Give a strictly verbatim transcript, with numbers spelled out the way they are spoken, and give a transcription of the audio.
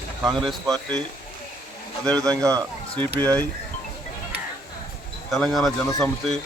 Congress party, అదేవిధంగా CPI, Telangana Janasamithi.